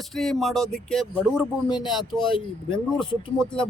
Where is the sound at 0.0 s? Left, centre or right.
Centre.